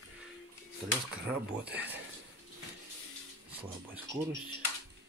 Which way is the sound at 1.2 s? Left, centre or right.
Right.